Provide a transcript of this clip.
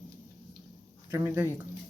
Про медовик.